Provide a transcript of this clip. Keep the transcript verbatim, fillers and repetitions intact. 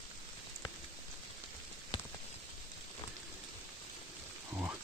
О.